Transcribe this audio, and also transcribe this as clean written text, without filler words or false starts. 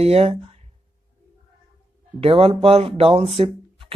है। Developer township.